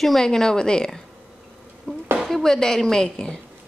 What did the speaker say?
You making over there? Look what Daddy making.